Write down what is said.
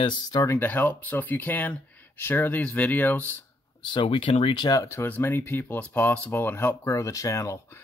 Is starting to help. So if you can, share these videos so we can reach out to as many people as possible and help grow the channel.